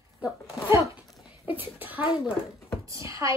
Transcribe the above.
No, it's Tyler.